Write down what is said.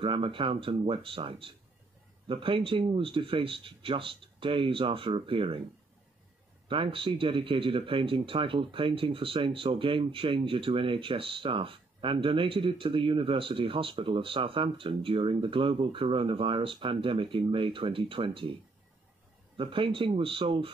Account and website. The painting was defaced just days after appearing. Banksy dedicated a painting titled Painting for Saints or Game Changer to NHS staff, and donated it to the University Hospital of Southampton during the global coronavirus pandemic in May 2020. The painting was sold